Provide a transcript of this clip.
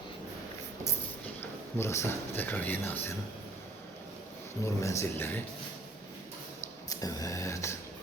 Burası tekrar Yeni Asya'nın nur menzilleri. Evet.